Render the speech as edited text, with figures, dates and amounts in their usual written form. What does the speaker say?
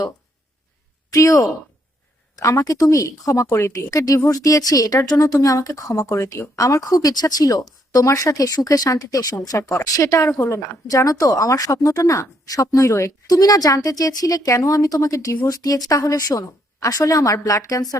প্রিয়, আমাকে তুমি ক্ষমা করে দিও। ডিভোর্স দিয়েছি, এটার জন্য তুমি আমাকে ক্ষমা করে দিও। আমার খুব ইচ্ছা ছিল তোমার সাথে সুখে শান্তিতে সংসার করা, সেটা আর হলো না। জানো তো, আমার স্বপ্নটা না স্বপ্নই রয়ে। তুমি না জানতে চেয়েছিলে কেন আমি তোমাকে ডিভোর্স দিয়েছি? তাহলে শোনো, আসলে আমার ব্লাড ক্যান্সার।